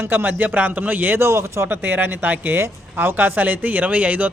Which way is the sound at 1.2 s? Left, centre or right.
Right.